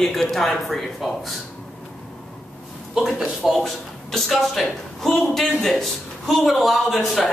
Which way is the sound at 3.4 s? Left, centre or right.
Centre.